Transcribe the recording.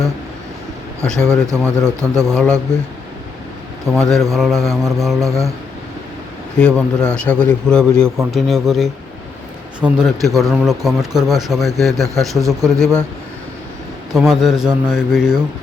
আশা করি তোমাদের অত্যন্ত ভালো লাগবে। তোমাদের ভালো লাগা আমার ভালো লাগা। প্রিয় বন্ধুরা, আশা করি পুরো ভিডিও কন্টিনিউ করে সুন্দর একটি গঠনমূলক কমেন্ট করবা, সবাইকে দেখার সুযোগ করে দিবা। তোমাদের জন্য এই ভিডিও।